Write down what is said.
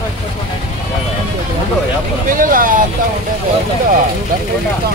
పిల్లలు అంతా ఉండేది.